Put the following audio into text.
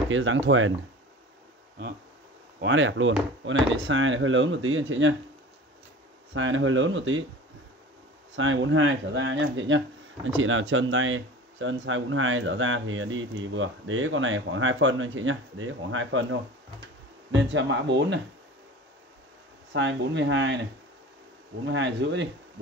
Cái dáng thuyền. Đó, quá đẹp luôn. Con này thì size này hơi lớn một tí anh chị nhá. Size nó hơi lớn một tí. Size 42 trở ra nhá anh chị nhá. Anh chị nào chân tay chân size 42 trở ra thì đi thì vừa. Đế con này khoảng 2 phân anh chị nhá, đế khoảng 2 phân thôi. Nên cho mã 4 này. Size 42 này, 42 rưỡi đi.